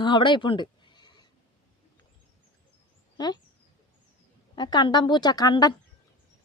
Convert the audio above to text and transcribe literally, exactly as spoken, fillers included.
അവിടെ ഇപ്പുണ്ട്. ഏ, ആ കണ്ടൻ പൂച്ച, കണ്ടൻ.